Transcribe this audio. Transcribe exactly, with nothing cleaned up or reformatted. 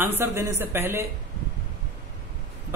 Answer देने से पहले।